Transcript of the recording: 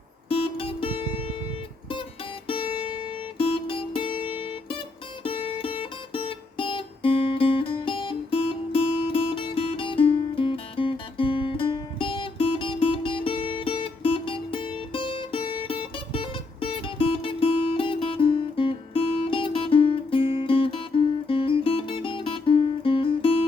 (no speech)